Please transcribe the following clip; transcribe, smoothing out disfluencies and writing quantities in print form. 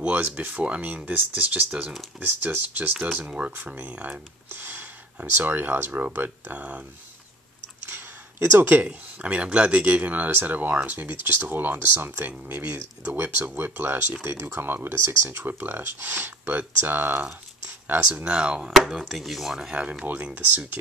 Was before. I mean, this just doesn't work for me. I'm sorry, Hasbro, but it's okay. I mean, I'm glad they gave him another set of arms. Maybe it's just to hold on to something. Maybe the whips of Whiplash, if they do come out with a 6-inch Whiplash. But as of now, I don't think you'd want to have him holding the suitcase.